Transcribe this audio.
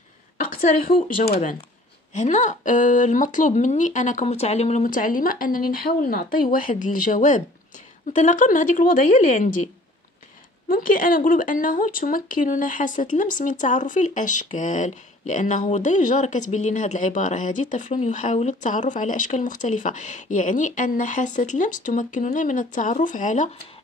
أقترح جوابا. هنا المطلوب مني أنا كمتعلم ولا متعلمة أنني نحاول نعطي واحد الجواب انطلاقا من هذيك الوضعية اللي عندي. ممكن أنا نقول بأنه تمكننا حاسة اللمس من تعرف الأشكال، لأنه déjà كاتبين لنا هذه العبارة هذه، طفل يحاول التعرف على أشكال مختلفة، يعني أن حاسة اللمس تمكننا من التعرف على.